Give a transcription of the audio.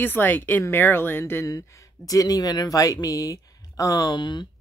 He's like in Maryland and didn't even invite me.